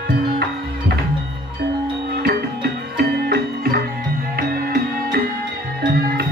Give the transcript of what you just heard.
(no speech)